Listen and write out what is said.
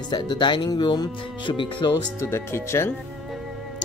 Is that the dining room should be close to the kitchen.